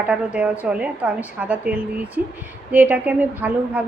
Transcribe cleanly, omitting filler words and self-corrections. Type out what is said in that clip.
বাটারও দেওয়া চলে, তো আমি সাদা তেল দিয়েছি। দিয়ে এটাকে আমি ভালোভাবে।